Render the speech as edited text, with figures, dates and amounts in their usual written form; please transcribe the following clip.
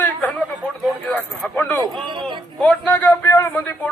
ಹೆಣ್ಮಕ್ಳು ಫೋಟೋ ತಗೊಂಡು ಹಾಕೊಂಡು ಕೋರ್ಟ್ನಾಗ 7 ಮಂದಿ.